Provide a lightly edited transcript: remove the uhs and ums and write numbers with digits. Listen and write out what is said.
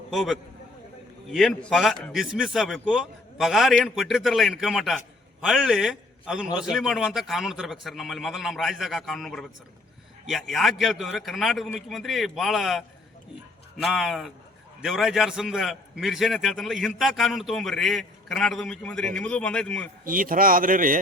ಹೋಗ್ಬೇಕು. ಏನು ಡಿಸ್ಮಿಸ್ ಆಗಬೇಕು. ಪಗಾರ ಏನು ಕೊಟ್ಟಿರ್ತಾರಲ್ಲ ಇನ್ಕಮ್ ಮಟ ಹೊಳ್ಳಿ ಅದನ್ನ ವಸೂಲಿ ಮಾಡುವಂಥ ಕಾನೂನು ತರ್ಬೇಕು ಸರ್. ನಮ್ಮಲ್ಲಿ ಮೊದಲು ನಮ್ಮ ರಾಜ್ಯದಾಗ ಆ ಕಾನೂನು ಬರ್ಬೇಕು ಸರ್. ಯಾಕೆ ಹೇಳ್ತೀವಿ ಅಂದ್ರೆ, ಕರ್ನಾಟಕದ ಮುಖ್ಯಮಂತ್ರಿ ಭಾಳ ನಾ ದೇವರಾಜ್ ಅರಸಂದ ಮೀರ್ಸೇನೆ ಅಂತ ಹೇಳ್ತಾನಲ್ಲ, ಇಂಥ ಕಾನೂನು ತೊಗೊಂಬರ್ರಿ ಕರ್ನಾಟಕದ ಮುಖ್ಯಮಂತ್ರಿ. ನಿಮ್ಮದು ಬಂದೈತಿ. ಈ ಥರ ಆದ್ರೆ ರೀ.